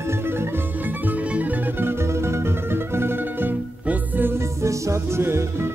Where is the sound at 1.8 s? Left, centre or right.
Right.